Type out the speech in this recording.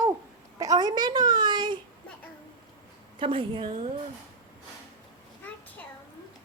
ไปเอาให้แม่หน่อย ไม่เอา ทำไมอ่ะ ถ้าเข็ม